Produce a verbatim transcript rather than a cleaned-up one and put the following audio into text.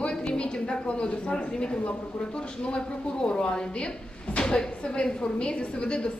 Noi trimitem, dacă la noi dosarul, trimitem la procuratură și numai procurorul are drept să vă, să vă informeze, să vă dea.